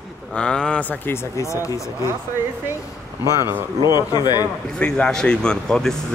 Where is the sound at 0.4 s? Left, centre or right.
Centre.